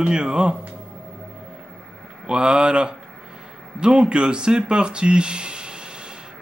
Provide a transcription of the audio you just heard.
Mieux, hein. Voilà. Donc, c'est parti.